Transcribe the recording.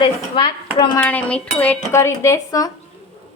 સ્વાદ પ્રમાણે મીઠું એડ કરી દેશું.